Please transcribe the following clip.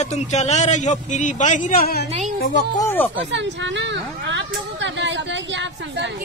तुम चला रही हो, फ्री बह रहा है। नहीं, तो वो को समझाना आप लोगों का दायित्व है कि आप समझाएं।